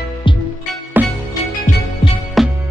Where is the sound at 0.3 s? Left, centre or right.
Centre.